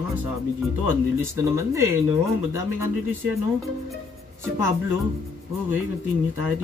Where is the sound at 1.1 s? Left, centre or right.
Centre.